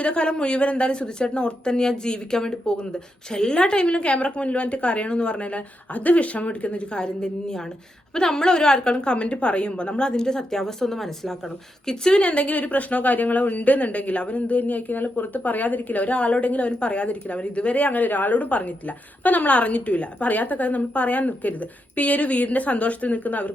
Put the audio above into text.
ജീവിതകാലം മുഴുവൻ എന്തായാലും സുധിച്ചേട്ടനെ ഓർത്ത് തന്നെയാണ് ജീവിക്കാൻ വേണ്ടി പോകുന്നത്. പക്ഷെ എല്ലാ ടൈമിലും ക്യാമറക്ക് മുന്നിൽ വന്നിട്ട് കരയണമെന്ന് പറഞ്ഞാൽ അത് വിഷമം എടുക്കുന്ന ഒരു കാര്യം തന്നെയാണ്. അപ്പൊ നമ്മൾ ഓരോ ആൾക്കാരും കമന്റ് പറയുമ്പോൾ നമ്മൾ അതിന്റെ സത്യാവസ്ഥ ഒന്ന് മനസ്സിലാക്കണം. കിച്ചുവിന് എന്തെങ്കിലും ഒരു പ്രശ്നമോ കാര്യങ്ങളോ ഉണ്ടെന്നുണ്ടെങ്കിൽ അവൻ എന്ത് തന്നെയാക്കിയാലും പുറത്ത് പറയാതിരിക്കില്ല. ഒരാളോടെങ്കിലും അവൻ പറയാതിരിക്കില്ല. അവൻ ഇതുവരെ അങ്ങനെ ഒരാളോടും പറഞ്ഞിട്ടില്ല. അപ്പൊ നമ്മൾ അറിഞ്ഞിട്ടില്ല. പറയാത്ത കാര്യം നമ്മൾ പറയാൻ നിൽക്കരുത്. ഇപ്പൊ ഈ ഒരു വീടിന്റെ സന്തോഷത്തിൽ നിൽക്കുന്ന അവർക്ക്.